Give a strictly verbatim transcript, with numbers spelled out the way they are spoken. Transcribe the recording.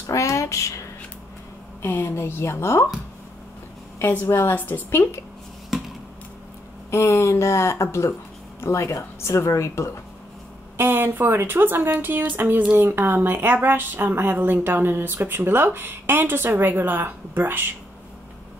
Scratch and a yellow, as well as this pink and uh, a blue, like a silvery blue. And for the tools I'm going to use, I'm using uh, my airbrush. Um, I have a link down in the description below, and just a regular brush.